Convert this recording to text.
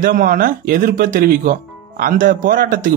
விதமான எதிர்ப்பை தெரிவிக்கும். அந்த போராட்டத்துக்கு